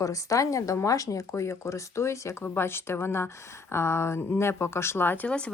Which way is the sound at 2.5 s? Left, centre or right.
Left.